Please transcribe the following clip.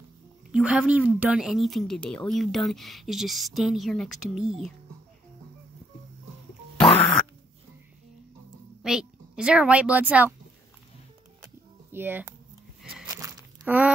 You haven't even done anything today. All you've done is just stand here next to me. Wait, is there a white blood cell? Yeah.